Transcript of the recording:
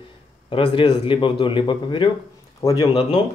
Разрезать либо вдоль, либо поперек. Кладем на дно.